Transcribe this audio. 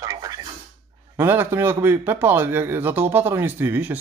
No ne, tak to měl jakoby Pepa, ale za to opatrovnictví, víš, jestli.